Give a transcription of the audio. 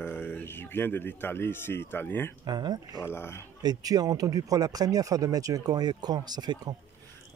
Je viens de l'Italie, ici italien. Hein? Voilà. Et tu as entendu pour la première fois de Medjugorje quand? Ça fait quand?